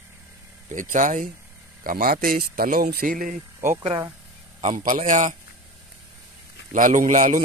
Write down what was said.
Pechay, kamatis, talong, sili, okra, ampalaya, lalong-lalo.